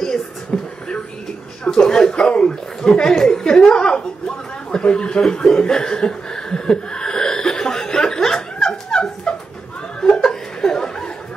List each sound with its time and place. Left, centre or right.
0.0 s a sound: centre
1.6 s chuckle: centre
9.9 s laughter: left